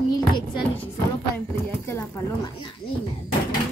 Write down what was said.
1000 quetzales y solo para enfriarte la paloma. No, ni me.